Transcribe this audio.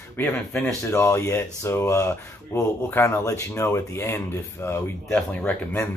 We haven't finished it all yet, so we'll kind of let you know at the end if we definitely recommend.